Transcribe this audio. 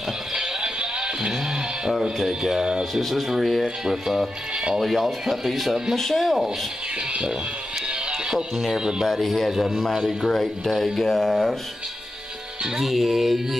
Okay, guys, this is Rick with all of y'all's puppies of Michelle's. So, hoping everybody has a mighty great day, guys. Yeah.